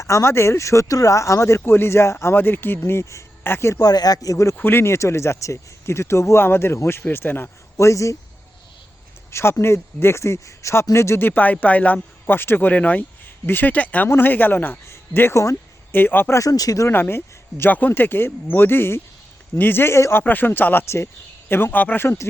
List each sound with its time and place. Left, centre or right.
0.0 s speech: left
3.8 s speech: left
4.6 s speech: left
7.8 s speech: left
9.3 s speech: left
16.3 s speech: left
16.9 s speech: left
20.2 s speech: left
20.8 s speech: left
21.5 s speech: left
22.0 s speech: left